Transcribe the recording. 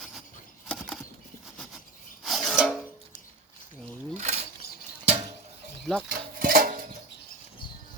Yun. Black.